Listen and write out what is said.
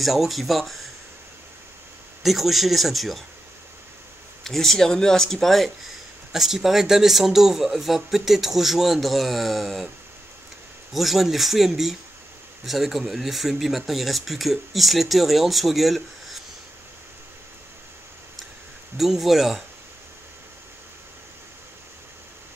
Cesaro qui va décrocher les ceintures. Et aussi la rumeur, à ce qui paraît, Damien Sandow va peut-être rejoindre les 3MB. Vous savez, comme les 3MB maintenant, il reste plus que Heath Slater et Hornswoggle. Donc voilà.